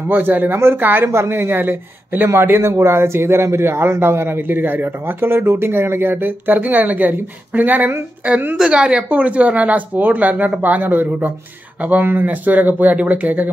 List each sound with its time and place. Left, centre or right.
0.1 s speech: right
1.0 s a man's voice: right
2.2 s a man's voice: right
8.5 s speech: centre